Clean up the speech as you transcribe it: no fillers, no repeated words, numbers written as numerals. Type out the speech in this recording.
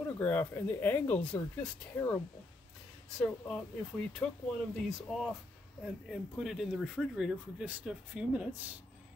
Photograph, and the angles are just terrible. So if we took one of these off and put it in the refrigerator for just a few minutes,